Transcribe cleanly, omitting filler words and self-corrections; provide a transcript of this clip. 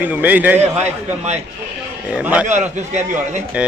No mês, né? É, vai ficando mais. É, mais melhorando, se Deus quer melhora, né? É.